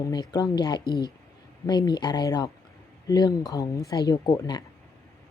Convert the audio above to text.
งในกล้องยาอีก ไม่มีอะไรหรอก เรื่องของซาโยโกะน่ะ